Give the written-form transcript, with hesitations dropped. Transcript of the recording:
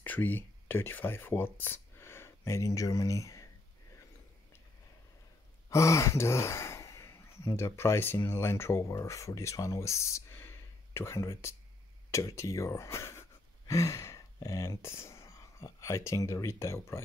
335 watts, made in Germany. The price in Landrover for this one was 230 euro and I think the retail price.